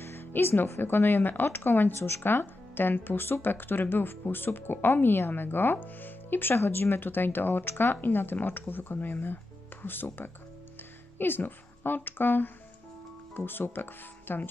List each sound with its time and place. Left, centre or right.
0.0 s music: left
0.7 s speech: left
2.0 s speech: left